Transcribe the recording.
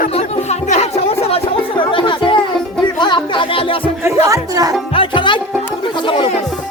দেখ, সমস্যা নাই, সমস্যা নাই, দেখ। জি ভাই, আপনি আগে আলে আসেন। এই খেলাই, তুমি কথা বলো কেন?